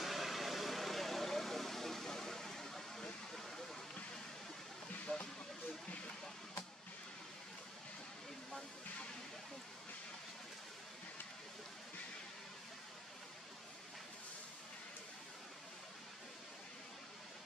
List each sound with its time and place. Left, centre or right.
0.0 s vehicle: centre
2.0 s a sound: centre
5.0 s hiss: left